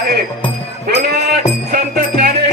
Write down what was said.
आहे. बोला संत ज्ञानेश्वर.